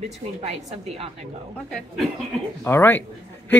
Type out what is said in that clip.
Between bites of the anago. Okay. All right. Hey,